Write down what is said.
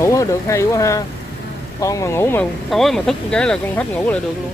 Ngủ được hay quá ha. Con mà ngủ mà tối mà thức cái là con hết ngủ lại được luôn.